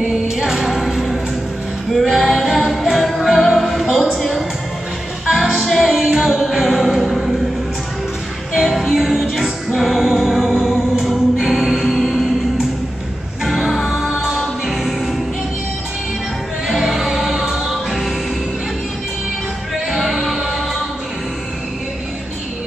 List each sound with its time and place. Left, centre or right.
0.1 s music: centre
5.9 s music: centre
6.2 s music: centre
8.5 s music: centre
13.5 s music: centre
16.6 s music: centre
19.9 s music: centre